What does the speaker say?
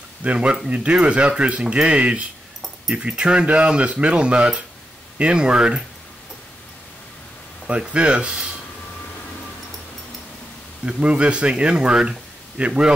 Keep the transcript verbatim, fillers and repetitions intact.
Then what you do is after it's engaged, if you turn down this middle nut inward like this, just move this thing inward, it will